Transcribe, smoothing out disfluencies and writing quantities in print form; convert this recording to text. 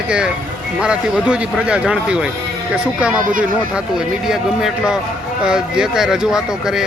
કે મારાથી વધુ જ પ્રજા જાણતી હોય કે શું કામ આ બધું ન થતું હોય. મીડિયા ગમે એટલો જે કાંઈ રજૂઆતો કરે.